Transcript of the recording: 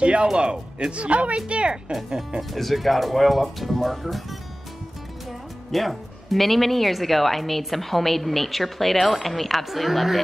Yellow. It's yellow. Oh, right there. Has it got oil up to the marker? Yeah. Yeah. Many, many years ago, I made some homemade nature Play-Doh and we absolutely loved it.